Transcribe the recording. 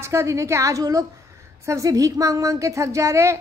का दिन है कि आज वो लोग सबसे भीख मांग मांग के थक जा रहे।